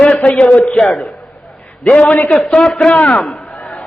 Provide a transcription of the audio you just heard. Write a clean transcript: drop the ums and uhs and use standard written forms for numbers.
యేసయ్య వచ్చాడు. దేవునికి స్తోత్రం.